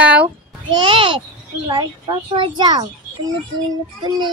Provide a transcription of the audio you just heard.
Yes, যাও।